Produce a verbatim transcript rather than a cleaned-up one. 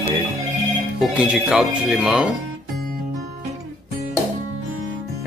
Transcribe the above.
Um pouquinho de caldo de limão.